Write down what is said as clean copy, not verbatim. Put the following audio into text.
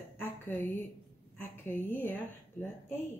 Accueillir le et.